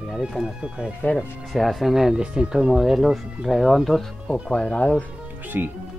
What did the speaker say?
El canasto carretero. Se hacen en distintos modelos, redondos o cuadrados. Sí.